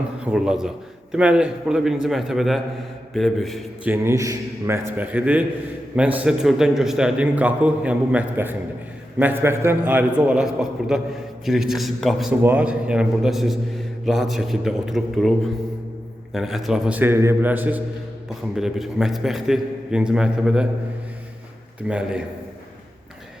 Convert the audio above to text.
Vurulacaq. Deməli, burada birinci mərtəbədə belə bir geniş mətbəxidir. Mən sizə çöldən göstərdiyim qapı, yəni bu mətbəxindir. Mətbəxdən ayrıca olaraq bax burada giriş çıxış qapısı var. Yəni burada siz rahat şəkildə oturub durub, yəni ətrafa seyr edə bilərsiniz. Baxın, belə bir mətbəxdir birinci mərtəbədə. Deməli,